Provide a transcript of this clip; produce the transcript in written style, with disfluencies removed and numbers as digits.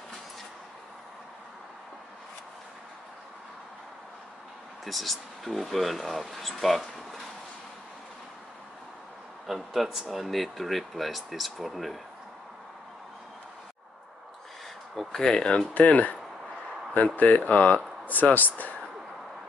This is too burn out spark plug, and that's I need to replace this for new. Okay, and then when they are just